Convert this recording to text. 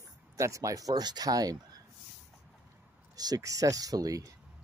That's my first time successfully.